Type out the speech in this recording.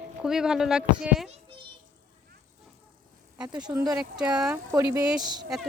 খুবই ভালো লাগছে, এত সুন্দর একটা পরিবেশ, এত।